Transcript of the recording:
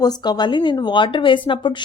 పోసుకోవాలి. నేను వాటర్ వేసినప్పుడు.